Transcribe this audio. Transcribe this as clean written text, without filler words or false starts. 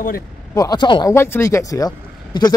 Right, I'll wait till he gets here, because.